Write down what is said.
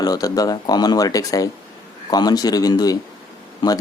होतात. बघा, common vertex आहे, कॉमन शिरोबिंदू आहे.